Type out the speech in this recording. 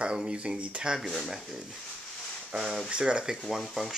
Problem using the tabular method. We still got to pick one function.